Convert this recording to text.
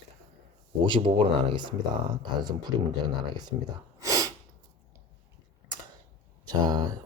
55번은 안 하겠습니다. 단순 풀이 문제는 안 하겠습니다. 자,